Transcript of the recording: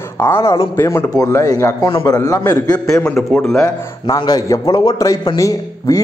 ஆனாலும் பேமெண்ட் போடல. எங்கள் அக்கௌண்ட் நம்பர் எல்லாமே இருக்குது, பேமெண்ட் போடல. நாங்கள் எவ்வளவோ ட்ரை பண்ணி.